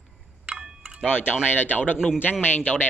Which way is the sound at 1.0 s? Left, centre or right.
Left.